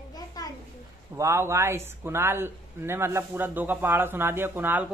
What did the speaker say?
वाह गाइस, कुणाल ने मतलब पूरा दो का पहाड़ा सुना दिया। कुणाल को।